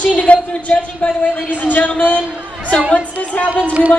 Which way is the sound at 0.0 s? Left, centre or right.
Left.